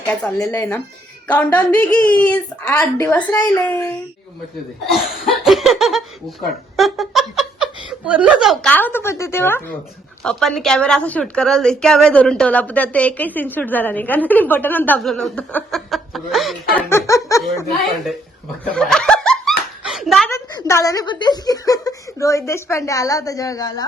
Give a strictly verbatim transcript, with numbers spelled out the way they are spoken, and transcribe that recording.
काय चाललेलं आहे ना, काउंटडाऊन बिगिन्स. आठ दिवस राहिले. उकड. पूर्ण जाऊ काय होतं पण ते तेव्हा पप्पांनी कॅमेरा असा शूट करायला इतक्या वेळ धरून ठेवला, पण त्यात एकही सीन शूट झाला नाही, कारण त्यांनी बटन दाबलं नव्हतं. रोहित देशपांडे, फक्त. दादा दादाने पण तेच केलं. रोहित देशपांडे आला होता जळगावला.